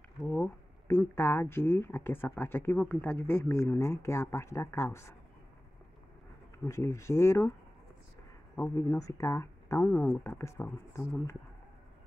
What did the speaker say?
Vou pintar de... Aqui essa parte aqui, vou pintar de vermelho, né? Que é a parte da calça. Vamos ligeiro, pra o vídeo não ficar tão longo, tá, pessoal? Então, vamos lá.